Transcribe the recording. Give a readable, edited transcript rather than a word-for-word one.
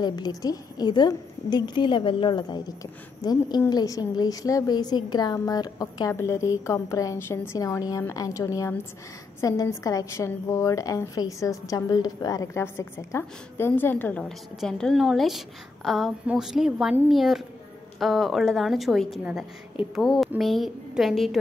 Ability, ഇത് degree ലെവലിലുള്ളതായിരിക്കും. Then ഇംഗ്ലീഷിൽ basic grammar, vocabulary, comprehension, synonym, antonyms, sentence correction, word and phrases, jumbled paragraphs, etcetera. Then general knowledge. General knowledge mostly 1 year ഉള്ളതാണ് ചോദിക്കുന്നത്. ഇപ്പോൾ May 20.